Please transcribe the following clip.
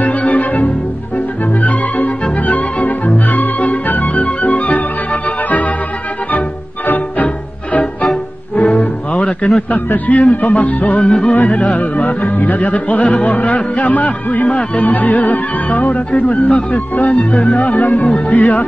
Ahora que no estás te siento más hondo en el alma y nadie ha de poder borrar jamás tu imagen fiel. Ahora que no estás es tan tenaz la angustia.